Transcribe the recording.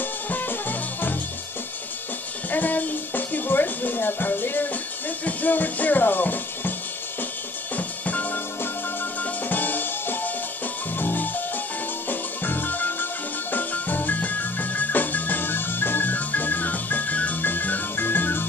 And on keyboards, we have our leader, Mr. Joe Ruggiero.